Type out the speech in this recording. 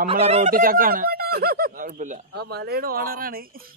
നമ്മളെ റോട്ടി ചക്കാണ്, കുഴപ്പമില്ല. ആ മലയുടെ ഓണറാണ്.